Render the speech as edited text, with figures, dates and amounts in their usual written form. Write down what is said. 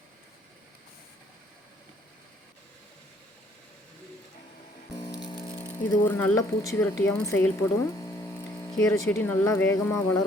இது ஒரு நல்ல பூச்சி விரட்டியாகவும் செயல்படும். கீரை செடி நல்லா வேகமாக வளரும்.